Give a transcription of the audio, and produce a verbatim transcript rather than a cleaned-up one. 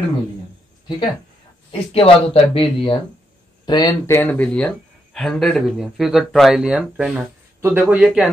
Million, ठीक है। इसके बाद होता है billion, ten ten billion, hundred billion, फिर तो ट्राइलियन, टेन। तो देखो ये क्या है।